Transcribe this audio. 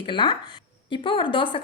இப்போ ஒரு தோசை.